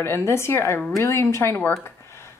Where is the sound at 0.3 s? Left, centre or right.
Left.